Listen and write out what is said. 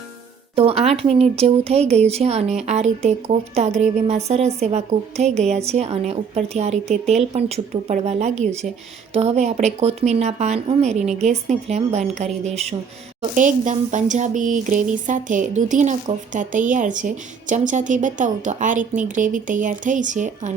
તો 8 મિનિટ જેવું થઈ ગયું છે અને આ રીતે કોફતા ગ્રેવીમાં સરસ એવા કૂક થઈ ગયા છે અને ઉપરથી આ રીતે તેલ પણ છૂટું પડવા લાગ્યું છે. તો હવે આપણે કોથમીરના પાન ઉમેરીને ગેસની ફ્લેમ બંધ કરી દઈશું. તો એકદમ પંજાબી ગ્રેવી સાથે દૂધીના કોફતા તૈયાર છે. ચમચાથી બતાવું તો આ રીતની ગ્રેવી તૈયાર થઈ છે. અને